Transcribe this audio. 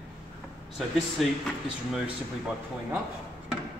So this seat is removed simply by pulling up.